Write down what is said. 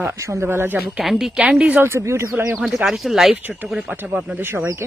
সন্ধ্যাবেলা যাবো candy. Kandy is also beautiful. আমি ওখান থেকে আরেকটা লাইভ ছোট্ট করে পাঠাবো আপনাদের সবাইকে।